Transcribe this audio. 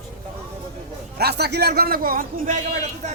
রাস্তা ক্লিয়ার করে না। কুম্ভে।